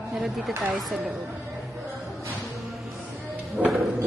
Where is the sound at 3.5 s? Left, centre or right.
Centre.